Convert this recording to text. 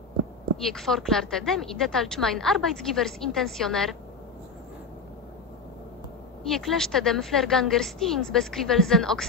Jeg forklarte dem i detalj min arbeidsgivers intensjoner. Jeg leste dem flere ganger stillingsbeskrivelsen og.